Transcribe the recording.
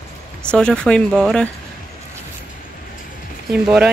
O sol já foi embora. Embora.